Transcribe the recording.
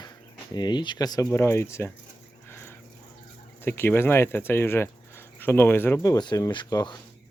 Яєчка собираються. Такі, ви знаєте, цей вже, що новий зробив оце в мішках.